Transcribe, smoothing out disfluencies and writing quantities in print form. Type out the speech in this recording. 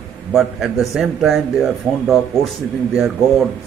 But at the same time, they are fond of worshipping their gods.